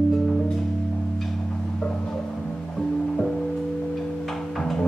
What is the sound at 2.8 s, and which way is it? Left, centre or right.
Music, centre.